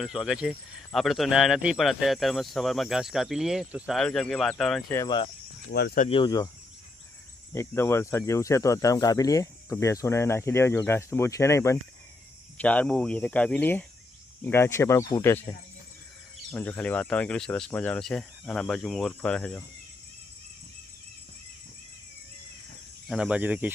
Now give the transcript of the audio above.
સ્વાગત છે. આપણે તો ના નથી, પણ અત્યારમાં સવારમાં ઘાસ કાપી લઈએ તો સારું, જેમ કે વાતાવરણ છે વરસાદ જેવું, જો એકદમ વરસાદ જેવું છે, તો અત્યારે કાપી લઈએ તો ભેંસોને નાખી દેવાય. જો ઘાસ તો બહુ છે નહીં, પણ ચાર બહુ ઉગી તો કાપી લઈએ. ઘાસ છે પણ ફૂટે છે. અને જો ખાલી વાતાવરણ કેટલું સરસ મજાનું છે. આના બાજુ મોર ફરે છે જો, આના બાજુ તો.